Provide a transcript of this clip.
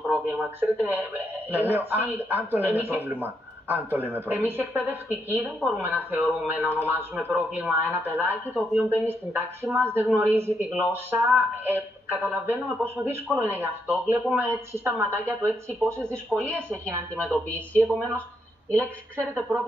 Πρόβλημα. Ξέρετε, ναι, λέω, αν το λέμε πρόβλημα. Αν το λέμε πρόβλημα. Εμείς οι εκπαιδευτικοί δεν μπορούμε να θεωρούμε, να ονομάζουμε πρόβλημα ένα παιδάκι το οποίο μπαίνει στην τάξη μας, δεν γνωρίζει τη γλώσσα. Καταλαβαίνουμε πόσο δύσκολο είναι γι' αυτό. Βλέπουμε έτσι στα ματάκια του έτσι πόσες δυσκολίες έχει να αντιμετωπίσει. Επομένως, η λέξη, ξέρετε, πρόβλημα.